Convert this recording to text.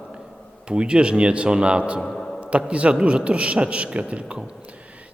Pójdziesz nieco na to. Tak nie za dużo, troszeczkę tylko.